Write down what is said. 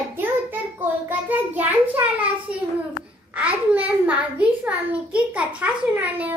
मध्य उत्तर कोलकाता ज्ञानशाला से हूँ। आज मैं महावीर स्वामी की कथा सुनाने।